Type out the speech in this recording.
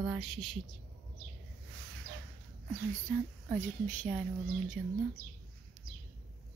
Şişik. O yüzden acıtmış yani oğlumun canını.